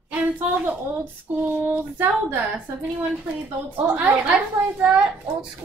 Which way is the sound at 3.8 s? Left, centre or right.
Right.